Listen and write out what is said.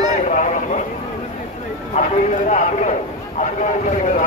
అదేవిధంగా అభినవ్.